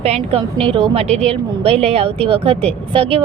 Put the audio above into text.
Paint company raw material Mumbai લઈ આવતી વખતે સગીર.